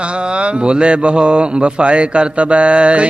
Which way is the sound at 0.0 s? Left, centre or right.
Right.